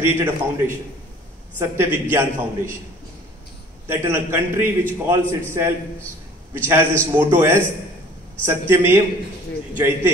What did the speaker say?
Created a foundation, Satya Vigyan Foundation, that in a country which calls itself, which has this motto as Satyamev Jayate.